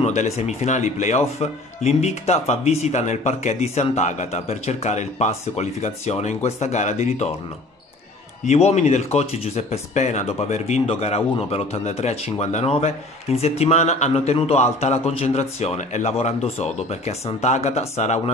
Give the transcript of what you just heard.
Delle semifinali playoff, l'Invicta fa visita nel parquet di Sant'Agata per cercare il pass qualificazione in questa gara di ritorno. Gli uomini del coach Giuseppe Spena, dopo aver vinto gara 1 per 83-59, in settimana hanno tenuto alta la concentrazione e lavorando sodo perché a Sant'Agata sarà una